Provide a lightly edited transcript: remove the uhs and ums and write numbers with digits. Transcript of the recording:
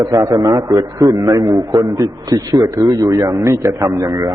ศาสนาเกิดขึ้นในหมู่คนที่เชื่อถืออยู่อย่างนี้จะทำอย่างไร